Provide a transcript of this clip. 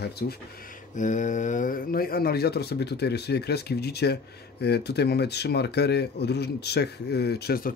Hz. No i analizator sobie tutaj rysuje kreski, widzicie, tutaj mamy trzy markery od trzech